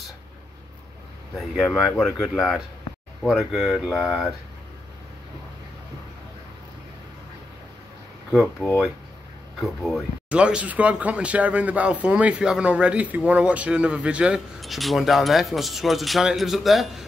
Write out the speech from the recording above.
There you go, mate. What a good lad. What a good lad. Good boy. Good boy. Like, subscribe, comment, share, ring the bell for me if you haven't already. If you want to watch another video, should be one down there. If you want to subscribe to the channel, it lives up there.